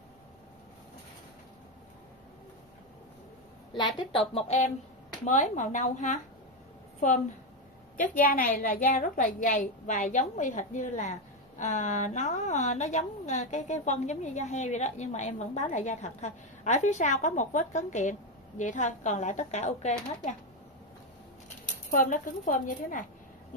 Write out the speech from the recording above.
Lại tiếp tục một em mới màu nâu ha. Phơm chất da này là da rất là dày và giống y hệt như là nó giống cái vân giống như da heo vậy đó, nhưng mà em vẫn báo là da thật thôi. Ở phía sau có một vết cấn kiện vậy thôi, còn lại tất cả ok hết nha. Phơm nó cứng phơm như thế này.